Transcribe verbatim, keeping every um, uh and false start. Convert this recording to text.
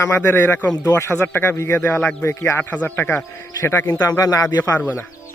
আমাদের এরকম দশ হাজার টাকা বিঘে দেওয়া লাগবে কি আট হাজার টাকা, সেটা কিন্তু আমরা না দিয়ে পারবো না।